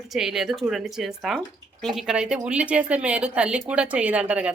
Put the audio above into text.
చేయలేదు, చూడండి చేస్తా. ఇంక ఇక్కడైతే ఉల్లి చేసే మేలు తల్లి కూడా చేయదంటారు కదా.